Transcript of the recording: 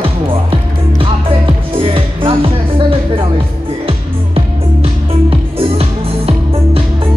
A teď už i naše semifinalistky.